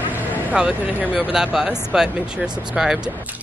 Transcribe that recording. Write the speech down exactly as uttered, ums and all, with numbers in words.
You probably couldn't hear me over that bus, but make sure you're subscribed.